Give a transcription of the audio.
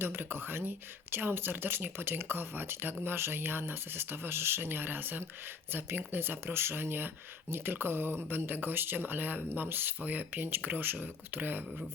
Dobry kochani, chciałam serdecznie podziękować Dagmarze Janas ze Stowarzyszenia Razem za piękne zaproszenie. Nie tylko będę gościem, ale mam swoje 5 groszy, które